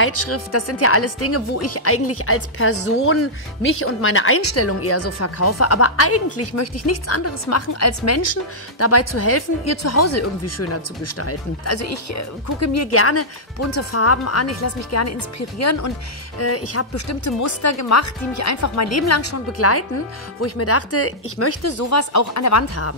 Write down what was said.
Zeitschrift, das sind ja alles Dinge, wo ich eigentlich als Person mich und meine Einstellung eher so verkaufe. Aber eigentlich möchte ich nichts anderes machen, als Menschen dabei zu helfen, ihr Zuhause irgendwie schöner zu gestalten. Also ich gucke mir gerne bunte Farben an, ich lasse mich gerne inspirieren und ich habe bestimmte Muster gemacht, die mich einfach mein Leben lang schon begleiten, wo ich mir dachte, ich möchte sowas auch an der Wand haben.